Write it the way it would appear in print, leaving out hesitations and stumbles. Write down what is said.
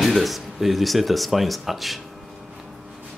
They said the spine is arched.